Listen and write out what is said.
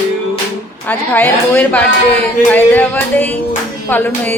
আজ ভাইয়ের বউয়ের বার্থডে, হায়দ্রাবাদেই পালন হয়ে।